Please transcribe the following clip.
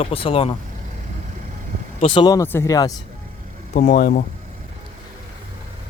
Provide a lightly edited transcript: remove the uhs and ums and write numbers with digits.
По салону. По салону це грязь, по-моєму.